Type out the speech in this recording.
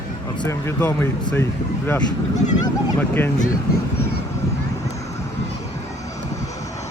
Оцим відомий цей пляж Маккензі.